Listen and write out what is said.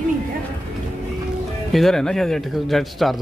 इधर है ना शायद जेट स्टार।